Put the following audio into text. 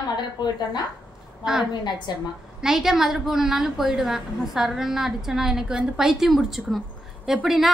மதுரை போயிட்டோம்னா மதுரை மீனாட்சி அம்மா. நைட்டே மதுரை போகணுன்னாலும் போயிடுவேன். சரன்னு அடிச்சேன்னா எனக்கு வந்து பைத்தியம் பிடிச்சிக்கணும். எப்படின்னா.